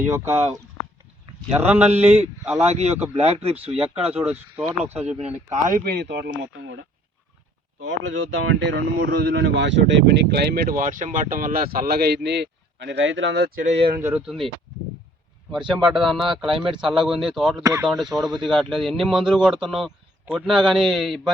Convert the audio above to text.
ఈ యొక్క ఎర్రనల్లి అలాగే ఈ యొక్క బ్లాక్ ట్రిప్స్ ఎక్కడ చూడొచ్చు. తోటలు ఒకసారి చూపించండి, కాలిపోయినాయి తోటలు మొత్తం కూడా. తోటలు చూద్దామంటే 2-3 రోజుల్లోనే వాష్ అవుట్ అయిపోయినాయి. క్లైమేట్ వర్షం పడటం వల్ల చల్లగా అయింది అని రైతులందరూ తెలియజేయడం జరుగుతుంది. వర్షం పడ్డదన్న క్లైమేట్ చల్లగా ఉంది, తోటలు చూద్దామంటే చూడబుద్ధి కావట్లేదు. ఎన్ని మందులు కొడుతున్నాం, కొట్టినా కానీ ఇబ్బంది.